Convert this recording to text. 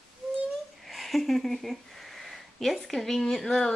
Yes, convenient little